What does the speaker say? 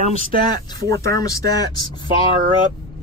Thermostats, 4 thermostats, fire up.